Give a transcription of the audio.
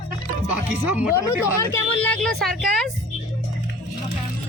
বাকি সব মোটামুটি বনু, তোমার কেমন লাগলো সার্কাস?